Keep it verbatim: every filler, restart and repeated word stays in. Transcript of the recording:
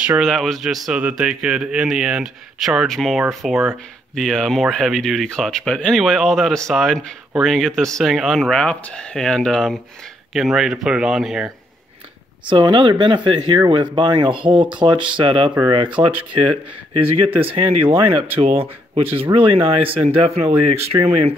Sure that was just so that they could, in the end, charge more for the uh, more heavy-duty clutch. But anyway, all that aside, we're gonna get this thing unwrapped and um, getting ready to put it on here. So another benefit here with buying a whole clutch setup or a clutch kit is you get this handy lineup tool, which is really nice and definitely extremely important.